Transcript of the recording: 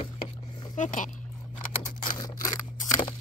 Okay.